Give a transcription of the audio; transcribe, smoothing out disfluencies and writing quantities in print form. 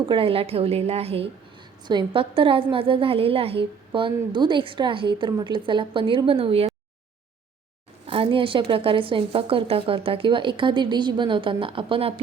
उकळायला ठेवलेला आहे. स्वयंपाक तर आज माझा झालेला आहे, पण दूध एक्स्ट्रा आहे, तर म्हटलं चला पनीर बनवूया. आणि अशा प्रकारे स्वयंपाक करता करता किंवा एखादी डिश बनवताना आपण आपली.